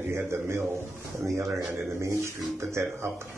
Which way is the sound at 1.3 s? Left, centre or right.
Right.